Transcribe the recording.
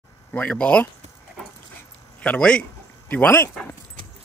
You want your ball? You gotta wait. Do you want it?